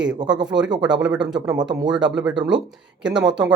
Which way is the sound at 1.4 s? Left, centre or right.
Centre.